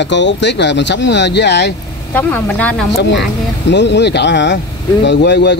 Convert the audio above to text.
Cô Út Tiết là mình sống với ai? Sống mà mình nên là mướn nhà kia. Mướn nhà trọ hả? Ừ. Rồi quê.